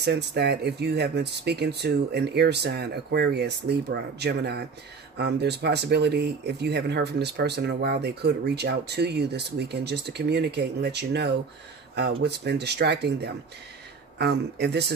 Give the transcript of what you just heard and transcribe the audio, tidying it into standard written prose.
Sense that if you have been speaking to an air sign, Aquarius, Libra, Gemini, there's a possibility if you haven't heard from this person in a while, they could reach out to you this weekend just to communicate and let you know what's been distracting them. If this